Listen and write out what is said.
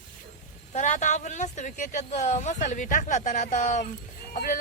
तर आता आपण मस्तपैकी याच्यात मसाला बी टाकला, तर आता आपल्याला.